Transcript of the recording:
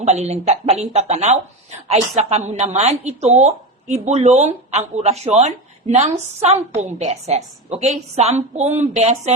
Balintatanaw, ay saka mo naman ito ibulong ang orasyon ng 10 beses. Okay? 10 beses.